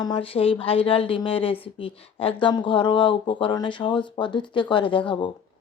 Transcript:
আমার সেই ভাইরাল ডিমের রেসিপি একদম ঘরোয়া উপকরণে সহজ পদ্ধতিতে করে দেখাবো।